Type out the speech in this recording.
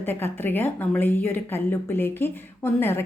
കത്രിക നമ്മൾ ഈ ഒരു കല്ലുപ്പിലേക്ക് ഒന്ന് ഇറക്കി.